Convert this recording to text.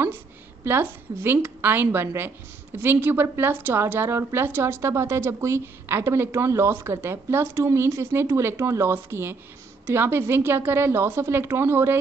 Plus zinc ion बन रहा है। जिंक के ऊपर प्लस चार्ज आ रहा है और प्लस चार्ज तब आता है जब कोई atom electron loss करता है। +2 मीन्स इसने 2 इलेक्ट्रॉन लॉस किए हैं। तो यहाँ पे जिंक क्या कर रहा है, loss of electron हो रहा है।